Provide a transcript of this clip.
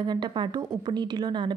గంట పాటు ఉప్పు నీటిలో.